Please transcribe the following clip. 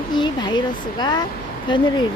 이 바이러스가 변이를